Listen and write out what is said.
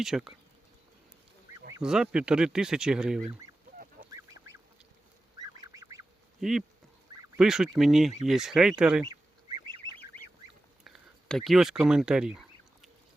Свічок за 1500 гривень. І пишуть мені, є хейтери, такі ось коментарі.